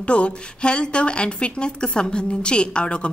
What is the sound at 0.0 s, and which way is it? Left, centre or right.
A woman's voice, left.